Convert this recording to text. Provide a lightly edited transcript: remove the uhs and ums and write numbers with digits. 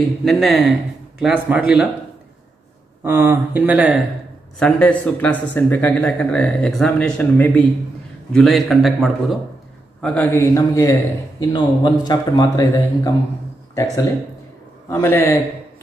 ನಿನ್ನೆ ಕ್ಲಾಸ್ ಮಾಡಲಿಲ್ಲ. ಇನ್ಮೇಲೆ ಸಂಡೇಸು ಕ್ಲಾಸಸ್ ಏನು ಬೇಕಾಗಿಲ್ಲ, ಯಾಕಂದರೆ examination may be ಜುಲೈಲಿ conduct ಮಾಡ್ಬೋದು. ಹಾಗಾಗಿ ನಮಗೆ ಇನ್ನೂ ಒಂದು ಚಾಪ್ಟರ್ ಮಾತ್ರ ಇದೆ ಇನ್ಕಮ್ ಟ್ಯಾಕ್ಸಲ್ಲಿ. ಆಮೇಲೆ.